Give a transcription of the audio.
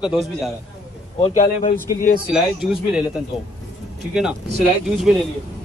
का दोस्त भी जा रहा है। और क्या लें भाई उसके लिए सिलाई जूस भी ले लेते हैं तो ठीक है ना, सिलाई जूस भी ले लिए।